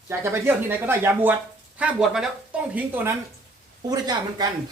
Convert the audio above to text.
อยากจะไปเที่ยวที่ไหนก็ได้อย่าบวชถ้าบวชมาแล้วต้องทิ้งตัวนั้นพระพุทธเจ้าเหมือนกัน